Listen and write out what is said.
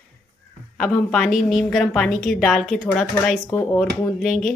अब हम पानी, नीम गर्म पानी की डाल के थोड़ा थोड़ा इसको और गूंद लेंगे।